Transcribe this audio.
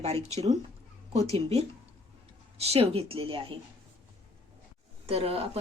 बारीक चिरून कोथिंबीर, शेव घेतलेली आहे. तर आपण.